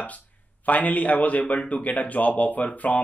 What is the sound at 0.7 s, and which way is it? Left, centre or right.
Speech, left.